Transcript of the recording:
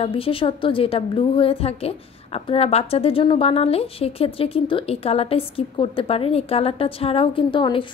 বিশেষত্ব যেটা ব্লু হয়ে থাকে। আপনারা বাচ্চাদের জন্য বানালে সেক্ষেত্রে কিন্তু এই কালারটা স্কিপ করতে পারেন। এই কালারটা ছাড়াও কিন্তু অনেক।